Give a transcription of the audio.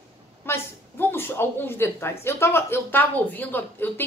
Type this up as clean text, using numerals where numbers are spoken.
Mas vamos a alguns detalhes. Eu tava ouvindo, eu tenho.